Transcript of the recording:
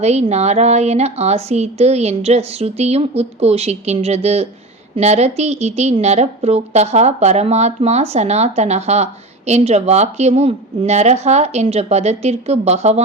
வை நாராயண ஆசீத் என்ற ஸ்ருதியும் உத்கோஷிக்கின்றது. நரதி இதி நரப்ரோக்தஹ பரமாத்மா சனாதனஹ என்ற வாக்கியமும் நரஹ என்ற பதத்திற்கு பகவான்.